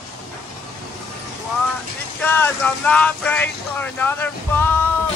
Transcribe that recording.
What? Because I'm not paying for another phone.